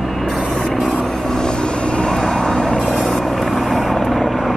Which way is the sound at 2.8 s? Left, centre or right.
Centre.